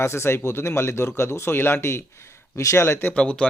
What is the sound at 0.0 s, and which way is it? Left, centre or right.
Speech, left.